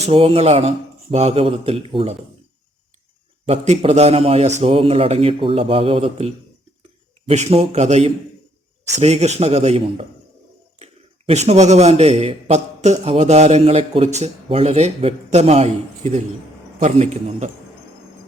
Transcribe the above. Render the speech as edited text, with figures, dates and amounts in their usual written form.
ശ്ലോകങ്ങളാണ് ഭാഗവതത്തിൽ ഉള്ളത്. ഭക്തിപ്രധാനമായ ശ്ലോകങ്ങൾ അടങ്ങിയിട്ടുള്ള ഭാഗവതത്തിൽ വിഷ്ണു കഥയും ശ്രീകൃഷ്ണ കഥയുമുണ്ട്. വിഷ്ണു ഭഗവാന്റെ 10 അവതാരങ്ങളെക്കുറിച്ച് വളരെ വ്യക്തമായി ഇതിൽ വർണ്ണിക്കുന്നുണ്ട്.